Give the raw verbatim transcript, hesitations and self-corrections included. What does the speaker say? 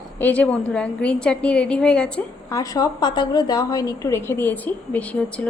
এই যে বন্ধুরা, গ্রিন চাটনি রেডি হয়ে গেছে। আর সব পাতাগুলো দেওয়া হয়নি, একটু রেখে দিয়েছি, বেশি হচ্ছিলো।